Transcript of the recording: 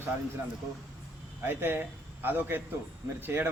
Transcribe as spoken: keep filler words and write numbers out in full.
సాధించినందుకు. అయితే అదొక ఎత్తు మీరు చేయడం.